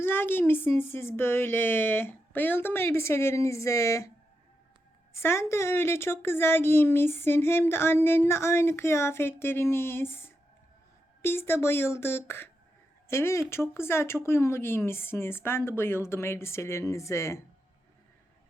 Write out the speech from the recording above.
Güzel giymişsiniz siz böyle. Bayıldım elbiselerinize. Sen de öyle çok güzel giyinmişsin. Hem de annenle aynı kıyafetleriniz. Biz de bayıldık. Evet, çok güzel, çok uyumlu giyinmişsiniz. Ben de bayıldım elbiselerinize.